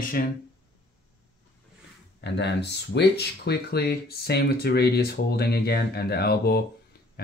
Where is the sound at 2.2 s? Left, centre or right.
Left.